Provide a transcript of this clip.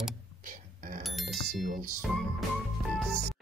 And see you all soon. Peace.